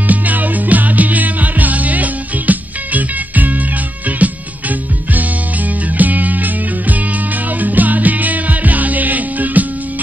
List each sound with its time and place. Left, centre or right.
0.1 s music: right